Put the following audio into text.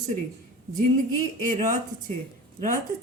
દૂસરી, જિંદગી એ રથ છે. રથ.